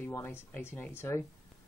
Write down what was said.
1882.